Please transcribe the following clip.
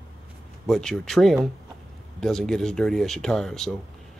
But your trim doesn't get as dirty as your tires. So